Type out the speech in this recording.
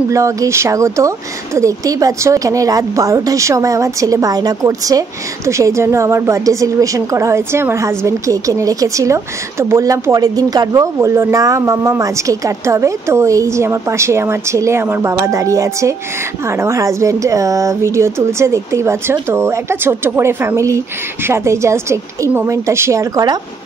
ব্লগে স্বাগত। তো দেখতেই পাচ্ছ এখানে রাত 12টার সময় আমার ছেলে বায়না করছে, তো সেই জন্য আমার বার্থডে সেলিব্রেশন করা হয়েছে। আমার হাজব্যান্ড কেক এনে রেখেছিল, তো বললাম পরের দিন কাটবো, বললো না মাম্মা আজকেই কাটতে হবে। তো এই যে আমার পাশে আমার ছেলে, আমার বাবা দাঁড়িয়ে আছে, আর আমার হাজব্যান্ড ভিডিও তুলছে, দেখতেই পাচ্ছ। তো একটা ছোট্ট করে ফ্যামিলির সাথে জাস্ট এই মোমেন্টটা শেয়ার করা।